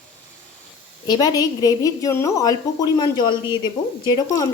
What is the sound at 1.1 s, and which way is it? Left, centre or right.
Speech, centre.